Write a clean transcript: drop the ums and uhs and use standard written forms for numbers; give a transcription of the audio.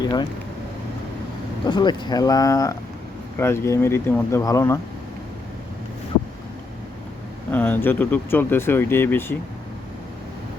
হয়। তো আসলে খেলা ক্রাশ গেমের ইতিমধ্যে ভালো না, যতটুক চলতেছে ওইটাই বেশি।